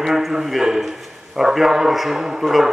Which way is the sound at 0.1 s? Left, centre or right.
Centre.